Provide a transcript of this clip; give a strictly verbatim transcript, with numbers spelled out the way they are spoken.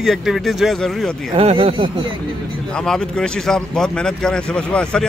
Activities जो है ज़रूरी होती है। हम आबिद कुरैशी साहब बहुत मेहनत कर रहे हैं सुबह सुबह। सर।